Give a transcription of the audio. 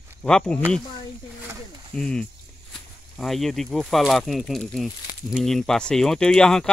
Vá por mim. Aí eu digo, vou falar com o menino passei ontem, eu ia arrancar.